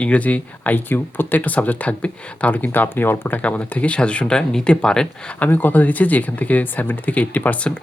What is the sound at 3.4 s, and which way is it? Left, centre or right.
Speech, centre.